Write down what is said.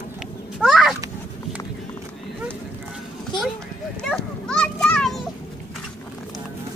โอ้ ดูบอลใหญ่